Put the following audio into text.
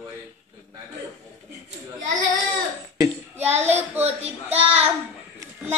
อย่าลืมโปรดติดตาม